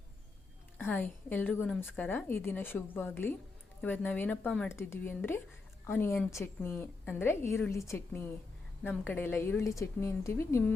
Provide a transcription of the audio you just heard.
Hi, ಎಲ್ರಿಗೂ ನಮಸ್ಕಾರ. ಈ ದಿನ ಶುಭವಾಗಲಿ. ಇವತ್ತು ನಾವೇನಪ್ಪ ಮಾಡ್ತಿದ್ದೀವಿ ಅಂದರೆ ಆನಿಯನ್ ಚಟ್ನಿ, ಅಂದರೆ ಈರುಳ್ಳಿ ಚಟ್ನಿ. ನಮ್ಮ ಕಡೆ ಎಲ್ಲ ಈರುಳ್ಳಿ ಚಟ್ನಿ ಅಂತೀವಿ. ನಿಮ್ಮ